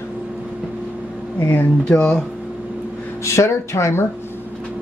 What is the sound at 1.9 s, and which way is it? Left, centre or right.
Speech, centre.